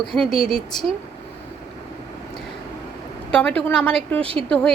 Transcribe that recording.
ওখানে দিয়ে দিচ্ছি। টমেটোগুলো আমার একটু সিদ্ধ হয়ে।